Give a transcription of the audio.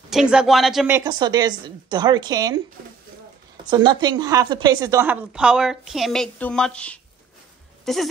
Things are going to Jamaica, so there's the hurricane. So nothing, half the places don't have the power, can't make too much. This is